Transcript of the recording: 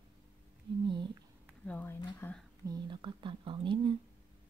ไม่มีรอยนะคะ มีแล้วก็ตัดออกนิดนึง